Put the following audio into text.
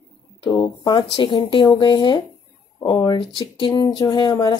तो 5-6 घंटे हो गए हैं और चिकन जो है हमारा।